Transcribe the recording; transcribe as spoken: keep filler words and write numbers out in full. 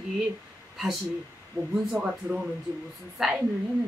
다시 뭐 문서가 들어오는지 무슨 사인을 했는지.